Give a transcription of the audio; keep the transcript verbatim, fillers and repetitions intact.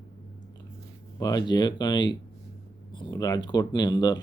આ જે કાંઈ રાજકોટની અંદર.